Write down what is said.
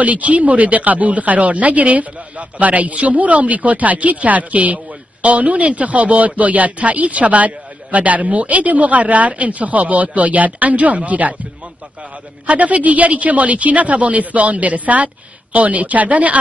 مالکی مورد قبول قرار نگرفت و رئیس جمهور آمریکا تاکید کرد که قانون انتخابات باید تایید شود و در موعد مقرر انتخابات باید انجام گیرد. هدف دیگری که مالکی نتوانست به آن برسد، قانع کردن.